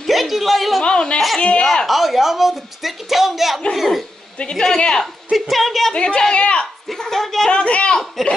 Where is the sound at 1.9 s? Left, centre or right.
Centre.